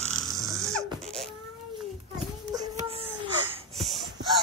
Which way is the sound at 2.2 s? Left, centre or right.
Centre.